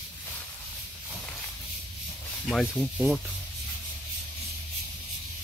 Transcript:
Mais um ponto.